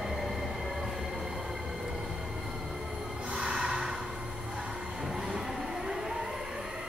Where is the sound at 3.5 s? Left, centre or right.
Centre.